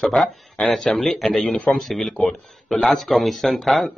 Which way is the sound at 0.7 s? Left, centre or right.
Centre.